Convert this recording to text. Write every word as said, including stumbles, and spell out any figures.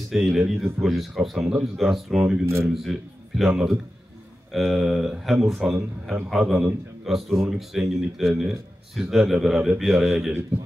Desteğiyle Leader projesi kapsamında biz gastronomi günlerimizi planladık. Ee, hem Urfa'nın hem Harran'ın gastronomik zenginliklerini sizlerle beraber bir araya gelip